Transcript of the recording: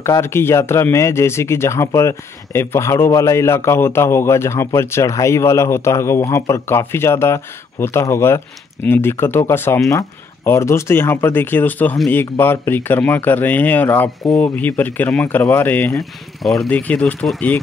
प्रकार की यात्रा में जैसे कि जहाँ पर पहाड़ों वाला इलाका होता होगा, जहाँ पर चढ़ाई वाला होता होगा, वहाँ पर काफ़ी ज़्यादा होता होगा दिक्कतों का सामना। और दोस्तों यहाँ पर देखिए दोस्तों, हम एक बार परिक्रमा कर रहे हैं और आपको भी परिक्रमा करवा रहे हैं। और देखिए दोस्तों, एक।